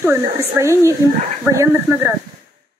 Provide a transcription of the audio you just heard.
Достойны присвоения им военных наград.